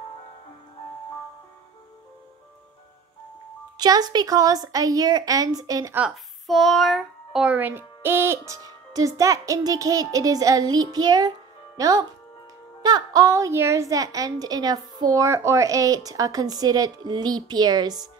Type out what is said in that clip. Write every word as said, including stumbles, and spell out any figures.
Just because a year ends in a four or an eight, does that indicate it is a leap year? Nope. Not all years that end in a four or eight are considered leap years.